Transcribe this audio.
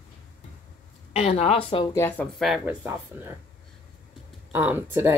And I also got some fabric softener today.